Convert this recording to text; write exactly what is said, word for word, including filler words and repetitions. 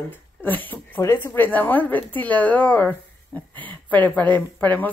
Por eso prendamos el ventilador. Pero pare- paremos.